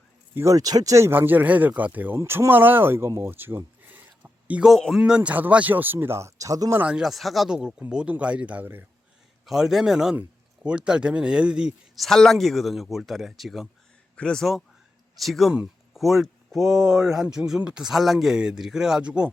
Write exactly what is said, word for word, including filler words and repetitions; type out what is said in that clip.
이걸 철저히 방제를 해야 될 것 같아요. 엄청 많아요. 이거 뭐 지금 이거 없는 자두밭이 없습니다. 자두만 아니라 사과도 그렇고 모든 과일이 다 그래요. 가을 되면은 구월달 되면은 얘들이 산란기거든요. 구월달에 지금. 그래서 지금 구월, 구월 한 중순부터 산란기예요, 얘들이. 그래가지고.